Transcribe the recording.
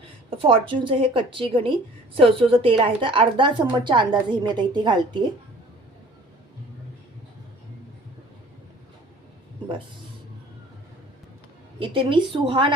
फॉर्च्यूनचं हे कच्ची घणी सरसोचं तेल आहे, तर अर्धा चम्मचच्या अंदाजे हे मी आता इथे घालते. बस, इथे मी सुहाना.